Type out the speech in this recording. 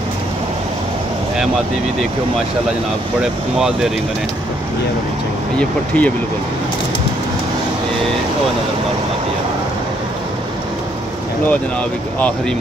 ایہہ مادی وی دیکھیو، ماشاءاللہ جناب، بڑے کمال دے رنگ نیں۔ ایہہ پٹھی ہے بالکل۔ تے اوہ نظر مارو مادی آ۔ لو جناب، اک آخری۔